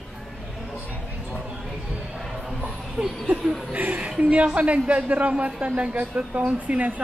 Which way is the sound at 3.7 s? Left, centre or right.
Right.